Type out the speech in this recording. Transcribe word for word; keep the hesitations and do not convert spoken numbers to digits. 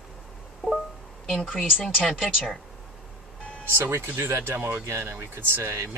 Increasing temperature. So we could do that demo again, and we could say,